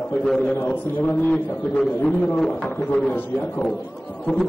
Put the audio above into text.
Kategórie na oceňovanie, kategória juniorov a kategória žiakov.